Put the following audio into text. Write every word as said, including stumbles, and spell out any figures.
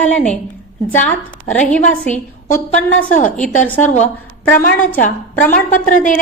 झाल्याने जात, रहिवासी, उत्पन्नासह इतर सर्व प्रमाणाच्या प्रमाणपत्र देण्यात.